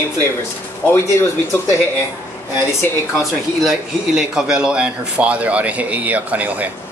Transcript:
Flavors. All we did was we took the he'e, and this he'e comes from Hi'ilei Kawelo and her father out of He'eia Kaneohe.